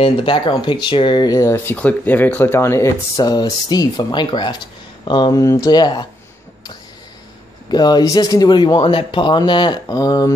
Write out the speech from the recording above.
And the background picture, if you clicked on it, it's Steve from Minecraft. So yeah. You guys can do whatever you want on that.